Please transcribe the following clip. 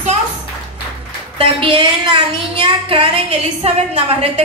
También la niña Karen Elizabeth Navarrete.